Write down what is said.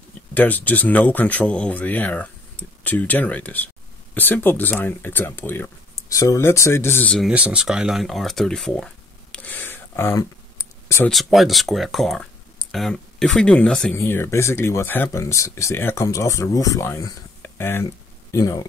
There's just no control over the air to generate this. A simple design example here. So let's say this is a Nissan Skyline R34. So it's quite a square car. If we do nothing here, basically what happens is the air comes off the roofline and, you know,